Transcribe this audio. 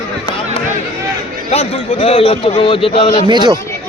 মেজো।